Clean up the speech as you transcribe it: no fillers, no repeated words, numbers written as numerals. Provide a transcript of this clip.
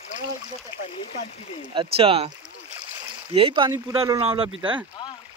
अच्छा, यही पानी पूरा लोनावला पीता है।